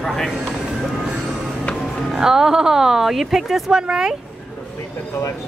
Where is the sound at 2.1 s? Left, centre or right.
Centre.